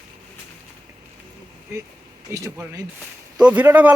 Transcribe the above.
তো ভিডিওটা ভালো।